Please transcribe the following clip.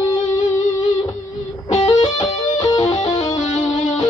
(no speech)